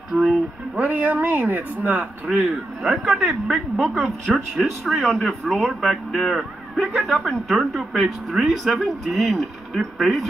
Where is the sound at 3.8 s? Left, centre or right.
Centre.